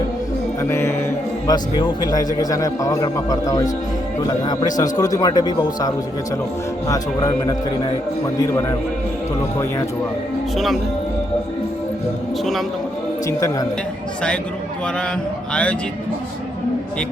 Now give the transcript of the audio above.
અને બસ એવું ફીલ થાય છે કે જાણે પાવાગઢમાં ફરતા હોય છે એવું લાગે. આપણી સંસ્કૃતિ માટે બી બહુ સારું છે કે ચલો, આ છોકરાએ મહેનત કરીને એક મંદિર બનાવ્યું તો લોકો અહીંયા જોવા આવે. શું નામ છે? શું નામ તમારું? ચિંતન ગાંધી. સાઈ ગ્રુપ દ્વારા આયોજિત.